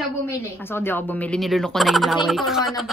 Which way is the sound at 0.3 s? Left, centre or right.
Centre.